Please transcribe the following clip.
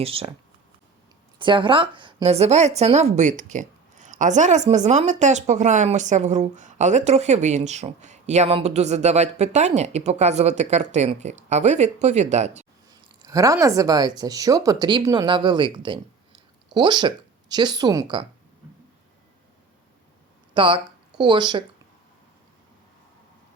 Ця гра називається «Навбитки». А зараз ми з вами теж пограємося в гру, але трохи в іншу. Я вам буду задавати питання і показувати картинки, а ви відповідати. Гра називається «Що потрібно на Великдень?» Кошик чи сумка? Так, кошик.